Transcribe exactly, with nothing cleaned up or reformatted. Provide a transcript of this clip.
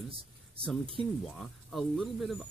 Some quinoa, a little bit of